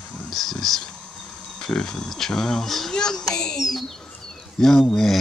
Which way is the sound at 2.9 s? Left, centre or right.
Left.